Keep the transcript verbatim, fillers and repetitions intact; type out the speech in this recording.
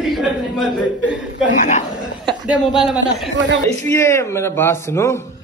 दे mobile बना। इसलिए मेरा बात सुनो।